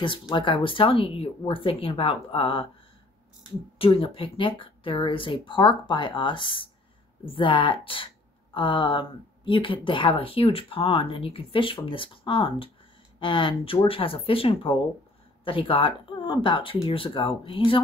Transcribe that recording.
Because like I was telling you, we're thinking about doing a picnic. There is a park by us that they have a huge pond and you can fish from this pond. And George has a fishing pole that he got about 2 years ago. He's